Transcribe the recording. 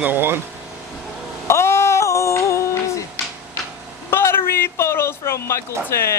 The one. Oh! Buttery photos from Michael Tan.